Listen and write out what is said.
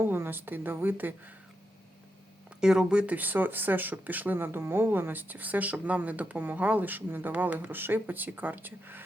Домовленостей, давити і робити все, щоб пішли на домовленості, все, щоб нам не допомагали, щоб не давали грошей по цій карті.